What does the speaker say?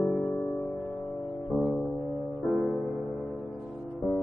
(no speech)